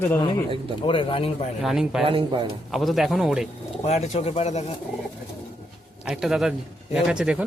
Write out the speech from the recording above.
দাদা নাকি? একদম। ওরে রানিং পায়রা। রানিং পায়রা। রানিং পায়রা। আপাতত এখনো ওড়ে। পায়রাটা চোখের পায়রা দেখা। আরেকটা দাদা দেখাচ্ছে, দেখুন।